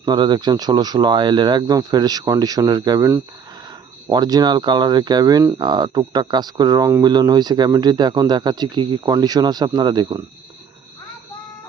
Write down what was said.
আপনারা দেখছেন 16-16 আইএলের একদম ফ্রেশ কন্ডিশনের ক্যাবিন, অরিজিনাল কালারের ক্যাবিন। টুকটাক কাজ করে রং মিলন হয়েছে ক্যাবিনটিতে। এখন দেখাচ্ছি কি কি কন্ডিশন আছে, আপনারা দেখুন।